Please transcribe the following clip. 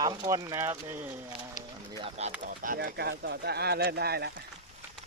3 คนนะครับนี่ มันมีอาการต่อต้าน มีอาการต่อต้านเล่นได้แล้ว